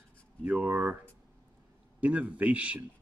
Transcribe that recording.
Your innovation.